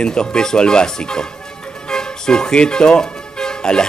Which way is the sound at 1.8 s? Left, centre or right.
Centre.